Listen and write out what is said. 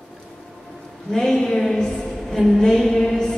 Layers and layers.